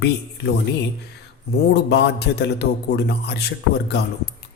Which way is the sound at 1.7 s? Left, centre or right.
Left.